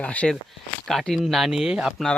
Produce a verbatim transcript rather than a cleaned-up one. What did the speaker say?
ঘাসের কাটিং না নিয়ে আপনারা।